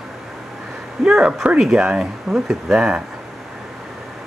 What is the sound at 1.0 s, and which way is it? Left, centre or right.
Speech, centre.